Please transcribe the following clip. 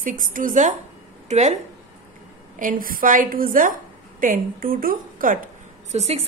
6 2 za 12 and 5 2 za 10, 2 2 cut. So 6.